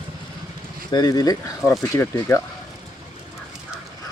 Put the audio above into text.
ഇതേ രീതിയിൽ ഉറപ്പിച്ച് കെട്ടിയേക്കുക.